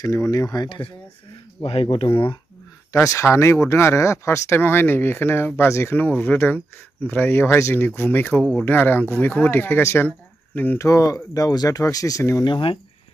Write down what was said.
इसोरनि अननायावहाय भायग' दङ। दा सानै अरदों आरो फार्स्ट टाइमावहाय नैबेखौनो बाजैखौनो अरग्रोदों, ओमफ्राय बेयावहाय जोंनि गुमैखौ अरदों आरो आं गुमैखौबो देखायगासिनो। नोंथ' दा अरजाथ'वाखिसै इसोरनि अननायावहाय।